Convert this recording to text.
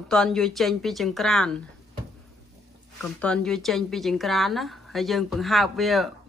តន់យកចេញពីចង្ក្រាន កុំតន់យកចេញពីចង្ក្រានណា ហើយយើងបង្ហើបវា។